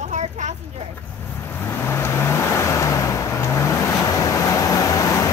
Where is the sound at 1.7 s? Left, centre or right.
Left.